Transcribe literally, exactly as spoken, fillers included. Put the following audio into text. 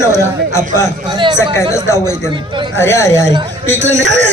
नवरा. आप्पा, सकाळीच दहावा येते. अरे अरे अरे, इकडं नाही.